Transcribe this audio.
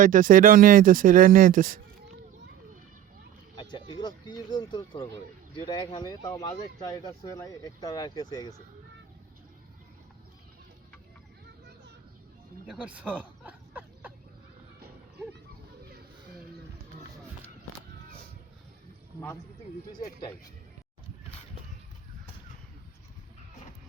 আইতেছে, এটাও নিয়ে আইতেছে, এটাও নিয়ে আইতেছে। আচ্ছা, এগুলো কি যন্ত্র তোরা করে যেটা এখানে তাও মাঝে একটা এটা শুয়ে নাই, একটা রাখে শুয়ে গেছে। চিন্তা করছো? মাছ কিন্তু হিট হয়েছে একটাই।